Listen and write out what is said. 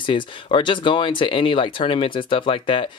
Or just going to any like tournaments and stuff like that.